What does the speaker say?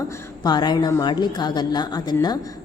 ಪಾರಾಯಣ ಮಾಡಲಿಕ್ಕಾಗಲ್ಲ, ಅದನ್ನು.